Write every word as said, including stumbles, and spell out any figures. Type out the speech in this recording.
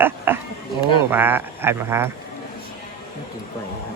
โอ้มาไอ้มาหา กินก่อยครับ